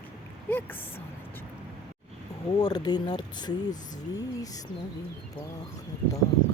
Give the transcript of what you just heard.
Як сонечко. Гордий нарцис, звісно, він пахне так.